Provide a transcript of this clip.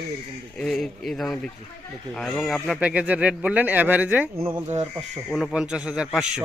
এই দামে বিক্রি। এবং আপনার প্যাকেজের রেট বললেন অ্যাভারেজে 49,500। 49,500।